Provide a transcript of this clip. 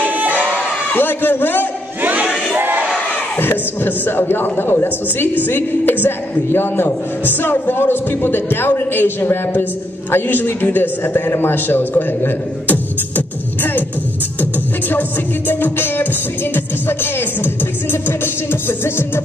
Like a what? That's what's up. Y'all know. That's what, see? Exactly. Y'all know. So, for all those people that doubted Asian rappers, I usually do this at the end of my shows. Go ahead, go ahead. Hey, they go sicker than you average, spitting this is like acid, fixing the finish in the position.